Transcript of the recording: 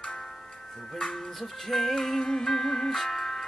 The winds of change.